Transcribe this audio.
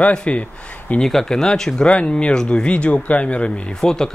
И никак иначе грань между видеокамерами и фотокамерами.